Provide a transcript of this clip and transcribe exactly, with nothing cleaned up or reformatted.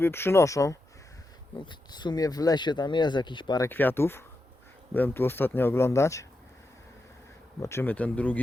Przynoszą. No, w sumie w lesie tam jest jakieś parę kwiatów. Byłem tu ostatnio oglądać. Zobaczymy ten drugi.